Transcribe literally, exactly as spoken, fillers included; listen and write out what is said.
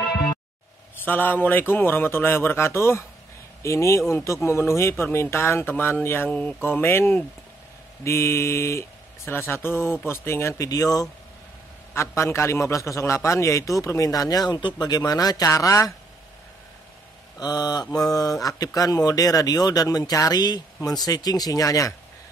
Assalamualaikum warahmatullahi wabarakatuh. Ini untuk memenuhi permintaan teman yang komen di salah satu postingan video Advan K lima belas nol delapan, yaitu permintaannya untuk bagaimana cara uh, mengaktifkan mode radio dan mencari, men-searching sinyalnya.